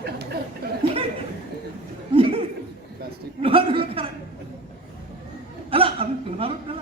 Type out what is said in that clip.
ನೋಡ್ಬೇಕಾರೆ ಅಲ್ಲ, ಅದನ್ನ ತಿನ್ಬಾರಲ್ಲ.